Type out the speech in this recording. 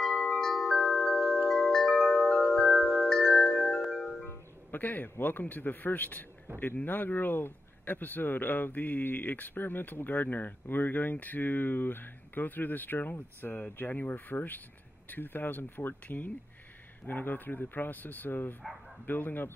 Okay, welcome to the first inaugural episode of the Experimental Gardener. We're going to go through this journal. It's January 1st, 2014. We're going to go through the process of building up